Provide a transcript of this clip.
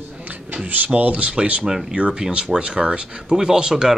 Small displacement European sports cars, but we've also got